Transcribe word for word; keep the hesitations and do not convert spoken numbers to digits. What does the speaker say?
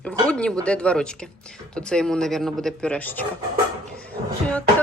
В грудні буде два рочки. То це йому, мабуть, буде пюрешечка.